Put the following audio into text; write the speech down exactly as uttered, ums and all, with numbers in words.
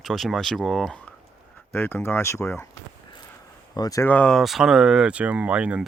조심하시고 늘 건강하시고요. 어, 제가 산을 지금 와 있는데.